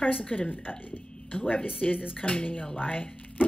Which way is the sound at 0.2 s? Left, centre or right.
Left.